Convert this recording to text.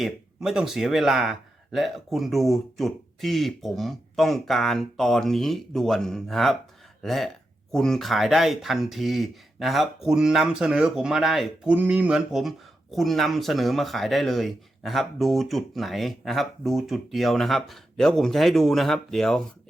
ก็บไม่ต้องเสียเวลา และคุณดูจุดที่ผมต้องการตอนนี้ด่วนนะครับ และคุณขายได้ทันทีนะครับ คุณนำเสนอผมมาได้ คุณมีเหมือนผม คุณนำเสนอมาขายได้เลยนะครับ ดูจุดไหนนะครับ ดูจุดเดียวนะครับ เดี๋ยวผมจะให้ดูนะครับ เดี๋ยว